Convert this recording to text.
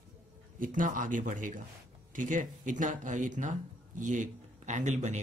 इतना आगे बढ़ेगा, ठीक है, इतना ये एंगल बनेगा।